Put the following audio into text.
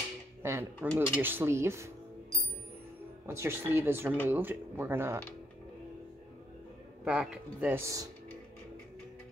and remove your sleeve. Once your sleeve is removed, we're gonna back this.